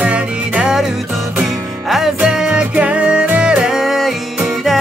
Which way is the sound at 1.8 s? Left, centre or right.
Centre.